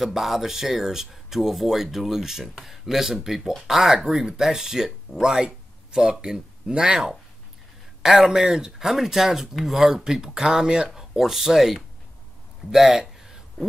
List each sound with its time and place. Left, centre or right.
0.0 s speech: centre
8.0 s speech: centre
12.7 s a sound: centre